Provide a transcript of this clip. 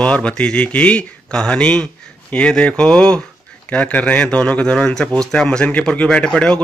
और भतीजी की कहानी। ये देखो क्या कर रहे हैं दोनों के दोनों, इनसे पूछते हैं आप मशीन के ऊपर क्यों बैठे पड़े हो?